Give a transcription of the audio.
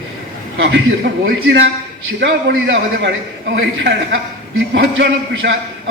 আমি যেটা বলছি না সেটাও বলিয়ে দেওয়া হতে পারে এবং এটা একটা বিপজ্জনক বিষয়।